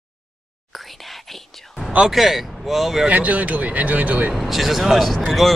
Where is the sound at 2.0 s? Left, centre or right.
Centre.